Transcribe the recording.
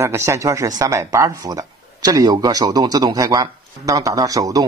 那个线圈是380伏的。这里有个手动自动开关，当达到手动。